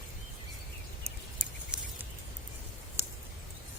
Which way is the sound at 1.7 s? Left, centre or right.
Centre.